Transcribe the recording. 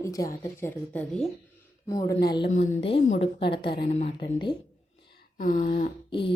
ఈ జాతర జరుగుతుంది. 3 నెలల ముందే ముడుపు కడతారనమాట అండి. ఈ.